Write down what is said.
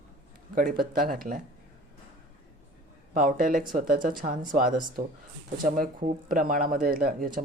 कढीपत्ता घातला आहे. पावट्याला एक स्वतःचा छान स्वाद असतो, त्याच्यामुळे खूप प्रमाणामध्ये याच्या.